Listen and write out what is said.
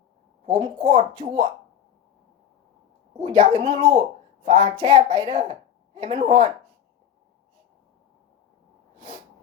ผมโคตรชั่ว กูอยากให้มึงรู้ ฝากแชร์ไปเด้อ ให้มันฮอด